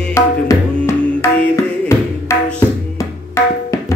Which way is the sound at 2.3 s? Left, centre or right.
Centre.